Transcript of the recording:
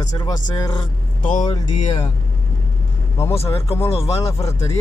Va a ser todo el día. Vamos a ver cómo nos va en la ferretería.